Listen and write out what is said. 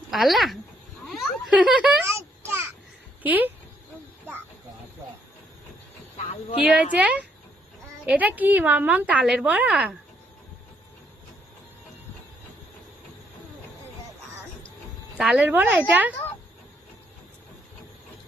ভালো কি কি হয়েছে? এটা কি মাম্মাম, তালের বড়া? তালের বড়া এটা?